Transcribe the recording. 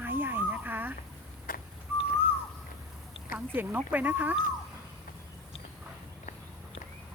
ม้ใหญ่นะคะ ฟังเสียงนกไปนะคะ